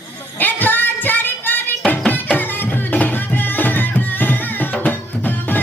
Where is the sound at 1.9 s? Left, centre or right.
Left.